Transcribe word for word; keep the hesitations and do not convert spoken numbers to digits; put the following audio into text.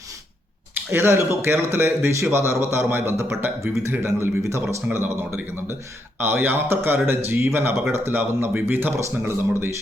ഏതായാലും ഇപ്പോൾ കേരളത്തിലെ ദേശീയപാത അറുപത്താറുമായി ബന്ധപ്പെട്ട വിവിധ ഇടങ്ങളിൽ വിവിധ പ്രശ്നങ്ങൾ നടന്നുകൊണ്ടിരിക്കുന്നുണ്ട്. ആ, യാത്രക്കാരുടെ ജീവൻ അപകടത്തിലാവുന്ന വിവിധ പ്രശ്നങ്ങൾ നമ്മുടെ ദേശീയ.